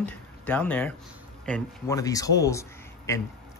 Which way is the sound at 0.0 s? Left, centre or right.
Centre.